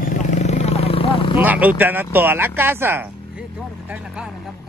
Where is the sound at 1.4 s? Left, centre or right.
Centre.